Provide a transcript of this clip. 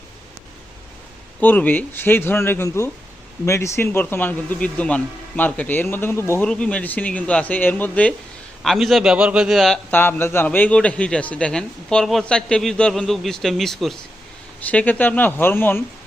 করবে সেই ধরনের কিন্তু মেডিসিন বর্তমান কিন্তু বিদ্যমান মার্কেটে। এর মধ্যে কিন্তু বহুরূপী মেডিসিনই কিন্তু আছে। এর মধ্যে আমি যা ব্যবহার করি তা আপনাদের জানাবো। এই গরুটা হিট আছে, দেখেন পরপর 4টে বীজ দেওয়ার কিন্তু বীজটা মিস করছে। সেক্ষেত্রে আপনার হরমোন।